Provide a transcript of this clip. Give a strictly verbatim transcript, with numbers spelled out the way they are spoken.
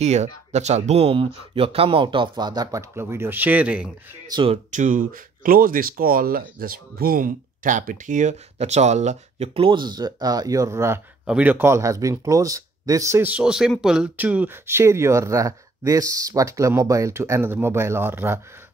Here. That's all. Boom, you come out of uh, that particular video sharing. So to close this call, just boom, tap it here. That's all. You close uh, your uh, video call has been closed. This is so simple to share your uh, this particular mobile to another mobile or uh,